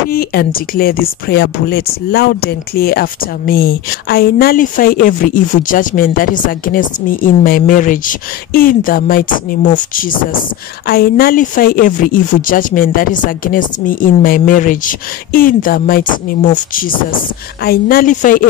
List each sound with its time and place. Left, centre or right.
0.1 s speech: left